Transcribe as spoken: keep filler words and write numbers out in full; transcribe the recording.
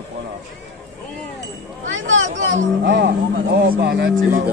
Ponaša. A, oba ne.